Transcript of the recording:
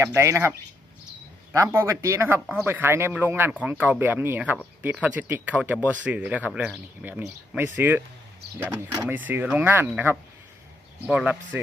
บใดนะครับ ตามปกตินะครับเอาไปขายในโรงงานของเก่าแบบนี้นะครับติดพลาสติกเขาจะบ่ซื้อนะครับเลยนี่แบบนี้ไม่ซื้อ แบบนี้เขาไม่ซื้อโรงงานนะครับ บ่รับซื้อ